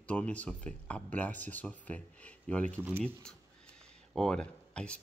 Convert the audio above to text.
Tome a sua fé, abrace a sua fé. E olha que bonito. Ora, a